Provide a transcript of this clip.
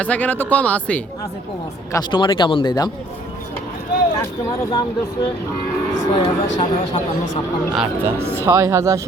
বেচা কেনা তো কম আছে। আছে, কম আছে। কাস্টমারে কেমন দেয় দাম? কাস্টমারও দাম দিচ্ছে 6000, 7000, 57, 56। আচ্ছা, 6000।